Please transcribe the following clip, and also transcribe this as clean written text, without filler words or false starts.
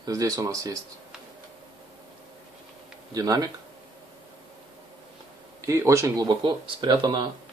Здесь у нас есть динамик. И очень глубоко спрятана